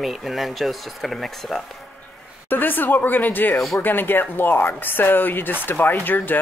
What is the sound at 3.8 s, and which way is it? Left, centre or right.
Speech, left.